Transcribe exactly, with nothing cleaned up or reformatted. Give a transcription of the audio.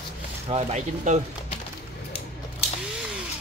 Rồi bảy chín tư.